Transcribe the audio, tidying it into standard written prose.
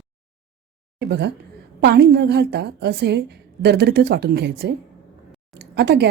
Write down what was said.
हे बघा, पाणी न घालता असे दरदरीतच वाटून घ्यायचे. आता.